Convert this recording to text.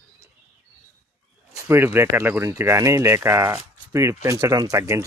Speed బ్రేకర్ల గురించి కానీ, లేక స్పీడ్ పెంచడం తగ్గించడం.